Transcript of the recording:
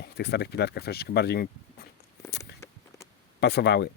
W tych starych pilarkach troszeczkę bardziej mi pasowały.